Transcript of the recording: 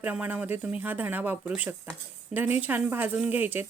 प्रमाणामध्ये तुम्ही हा धणा वापरू शकता. धणे छान भाजून घ्यायचे.